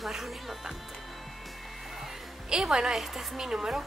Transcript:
Marrones no tanto. Y bueno, este es mi número.